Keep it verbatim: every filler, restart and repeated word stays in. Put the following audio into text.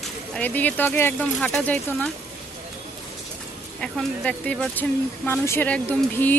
আর এদিকে তো আগে একদম হাঁটা যাইতো না, এখন দেখতেই পাচ্ছেন মানুষের একদম ভিড়।